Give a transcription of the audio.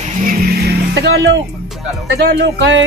Tagalog. Tagalog kay.